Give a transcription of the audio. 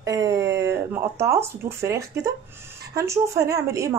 مقطعه صدور فراخ كده. هنشوف هنعمل إيه.